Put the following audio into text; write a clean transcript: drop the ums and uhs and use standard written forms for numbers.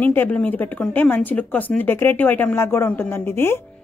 Dining table మీద పెట్టుకుంటే మంచి లుక్ వస్తుంది. డెకరేటివ్ ఐటమ్ లాగా కూడా ఉంటుందండి ఇది.